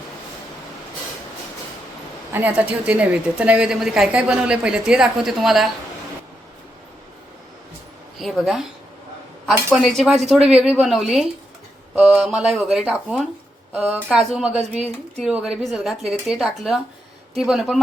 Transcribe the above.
आणि आता ठेवते नैवेद्य. तर नैवेद्यामध्ये काय काय बनवलं पहिले ते दाखवते तुम्हाला. हे बघा, आज पनीरची भाजी थोडी वेगळी बनवली, मलाई वगैरे टाकून, काजू मगज बी तीळ वगैरे भिजत घातलेले ते टाकलं, ती बनव पण.